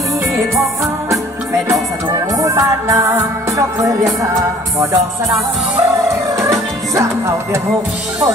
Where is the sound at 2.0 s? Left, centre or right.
Right.